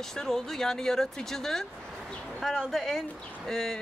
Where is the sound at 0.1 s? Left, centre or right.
Centre.